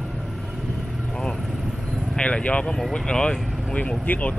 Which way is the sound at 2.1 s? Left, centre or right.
Left.